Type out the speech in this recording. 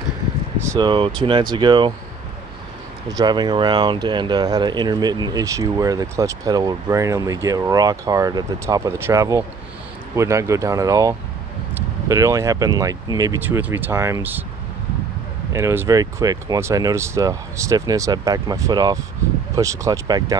So 2 nights ago, I was driving around and had an intermittent issue where the clutch pedal would randomly get rock hard at the top of the travel, would not go down at all. But it only happened like maybe 2 or 3 times, and it was very quick. Once I noticed the stiffness, I backed my foot off, pushed the clutch back down.